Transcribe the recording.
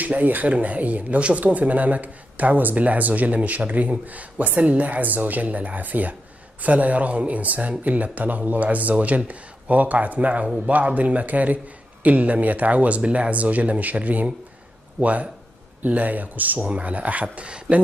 لأي خير نهائيا. لو شفتهم في منامك تعوذ بالله عز وجل من شرهم وسل الله عز وجل العافية، فلا يراهم إنسان إلا ابتلاه الله عز وجل ووقعت معه بعض المكاره إن لم يتعوذ بالله عز وجل من شرهم ولا يقصهم على أحد. لأن.